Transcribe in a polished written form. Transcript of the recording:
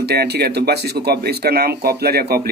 हैं, ठीक है। तो बस इसको इसका नाम कॉपलर या कॉपलिंग।